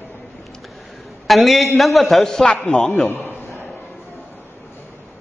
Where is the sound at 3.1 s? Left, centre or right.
Left.